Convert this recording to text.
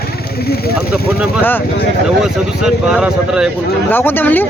आमचा phone number 9067121749. गाव कोणतं म्हणले?